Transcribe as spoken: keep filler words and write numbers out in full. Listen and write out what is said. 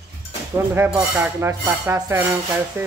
E quando rebocar, que nós passar a cerâmica, aí você